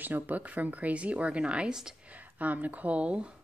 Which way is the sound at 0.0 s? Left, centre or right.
Right.